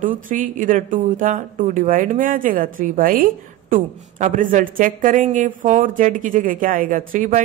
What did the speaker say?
3, इधर 2 था, 2 डिवाइड में आ जाएगा 3/2। अब रिजल्ट चेक करेंगे, 4z की जगह क्या आएगा 3।